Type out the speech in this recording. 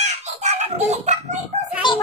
Ikaw nagdili kapoy ko.